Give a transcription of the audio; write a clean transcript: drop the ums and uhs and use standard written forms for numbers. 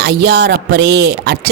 ஐயாரப்பரே.